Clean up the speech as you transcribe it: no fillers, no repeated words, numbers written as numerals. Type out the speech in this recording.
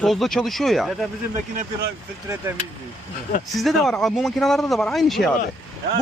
Tozda çalışıyor ya. Zaten bizim makine bir filtre temizliyor. Sizde de var abi, bu makinalarda da var aynı şey abi.